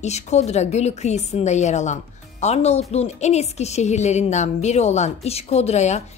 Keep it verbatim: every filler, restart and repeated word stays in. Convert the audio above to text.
İşkodra Gölü kıyısında yer alan Arnavutluğun en eski şehirlerinden biri olan İşkodra'ya.